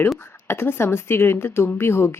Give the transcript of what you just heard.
ಅಥವಾ ಸಮಸ್ಯೆಗಳಿಂದ ತುಂಬಿ ಹೋಗಿ.